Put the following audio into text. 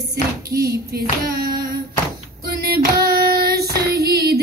की फिजा कुनबा शहीद।